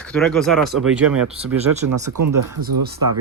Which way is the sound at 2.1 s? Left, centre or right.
Right.